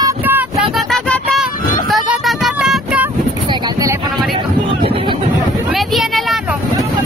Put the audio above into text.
Toca, toca, toca, toca, toca, toca. Se cae el teléfono, marico. Me di en el ano.